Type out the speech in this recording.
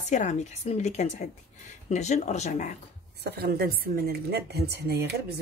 سيراميك أحسن من اللي كانت عندي. نعجن ونرجع معكم. صافي غنبدا نسمن البنات. دهنت هنايا غير.